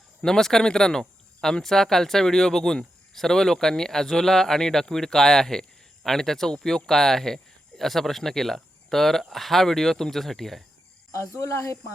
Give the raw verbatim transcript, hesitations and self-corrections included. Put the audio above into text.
नमस्कार मित्रांनो, आमचा कालचा व्हिडिओ बघून सर्व लोकांनी ॲझोला आणि डकवीड काय आहे आणि त्याचा उपयोग काय आहे असा प्रश्न केला, तर हा व्हिडिओ तुमच्यासाठी आहे. अजोला हे.